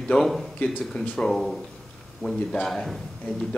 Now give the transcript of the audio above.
Don't get to control when you die, and you